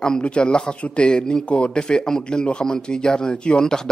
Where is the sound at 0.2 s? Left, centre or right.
Left.